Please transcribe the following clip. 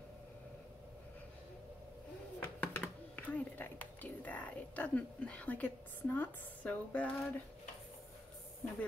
Why did I do that? It doesn't, like, it's not so bad. Maybe